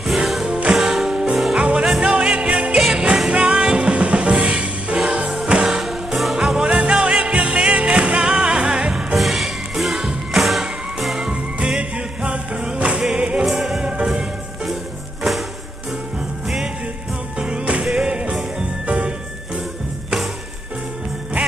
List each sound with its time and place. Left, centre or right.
0.0 s music: centre
1.6 s music: centre
5.7 s music: centre
9.1 s music: centre
12.3 s music: right
13.5 s music: centre
16.4 s music: centre
17.4 s music: centre
17.8 s music: centre
18.1 s music: right